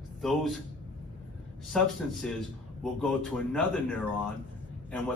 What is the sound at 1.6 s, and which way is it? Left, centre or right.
A man's voice, centre.